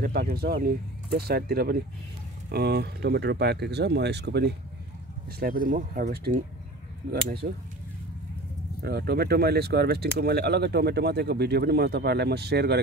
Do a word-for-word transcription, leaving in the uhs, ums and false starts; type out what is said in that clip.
पाकेको छ। अनि त्यस साइडतिर पनि टोमेटोहरू पाकेको छ। म यसको पनि यसलाई पनि म हार्भेस्टिङ गर्नेछु। र टोमेटो मैले यसको हार्भेस्टिङको मैले अलग्गै टोमेटो मात्रैको भिडियो पनि म तपाईँहरूलाई म सेयर गरेको।